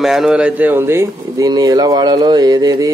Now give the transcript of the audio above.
Manual అయితే ఉంది. దీన్ని ఎలా వాడాలో ఏదేది.